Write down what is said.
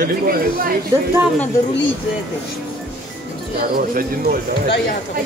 Да там надо рулить за этой. Хорош, 1-0, давай.